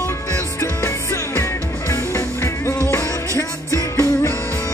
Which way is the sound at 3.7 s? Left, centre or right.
Left.